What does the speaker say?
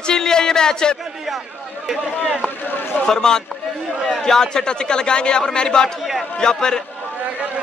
छीन लिया ये मैच। फरमान क्या अच्छे टच का लगाएंगे यहाँ पर मैरी बाट, यहाँ पर।